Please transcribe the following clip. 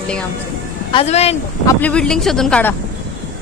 Building आमची. Husband, आपली building शोधून काढा.